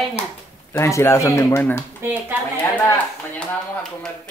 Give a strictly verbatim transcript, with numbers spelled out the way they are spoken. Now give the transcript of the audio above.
Las enchiladas son bien buenas. De carne. Mañana, mañana vamos a comer.